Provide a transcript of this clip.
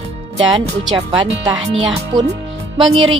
Dan ucapan tahniah pun mengiringi.